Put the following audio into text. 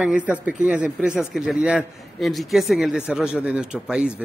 Estas pequeñas empresas que en realidad enriquecen el desarrollo de nuestro país.